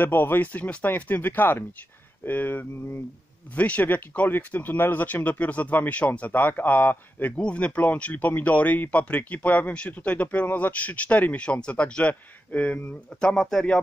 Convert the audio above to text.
Glebowe jesteśmy w stanie w tym wykarmić. Wysiew jakikolwiek w tym tunelu zaczniemy dopiero za 2 miesiące, tak? A główny plon, czyli pomidory i papryki, pojawią się tutaj dopiero za 3-4 miesiące, także ta materia